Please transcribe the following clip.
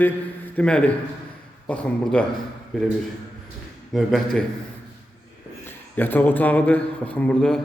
Deməli, baxın burada belə bir növbəti yataq otağıdır. Baxın burada.